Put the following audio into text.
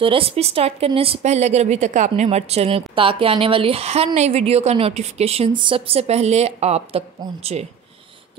तो recipe start करने से पहले अगर अभी तक आपने हमारे चैनल, ताकि आने वाली हर नई वीडियो का नोटिफिकेशन सबसे पहले आप तक पहुंचे।